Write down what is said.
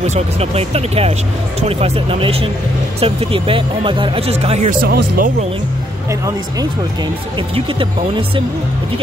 Casino playing Thunder Cash, 25 cent nomination, 750 a bet. Oh my god, I just got here, so I was low rolling. And on these Ainsworth games, if you get the bonus symbol, if you get